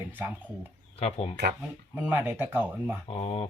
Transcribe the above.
เป็นสามคู่ ครับผม ครับ มันมาได้แต่เก่าอันมา อ๋อ